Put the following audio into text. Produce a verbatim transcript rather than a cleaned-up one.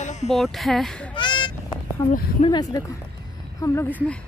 Boat है। हम लोग, मैं ऐसे देखो, हम लोग इसमें।